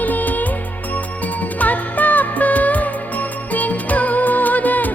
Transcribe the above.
மத்தாப்பு விண்தூதர்.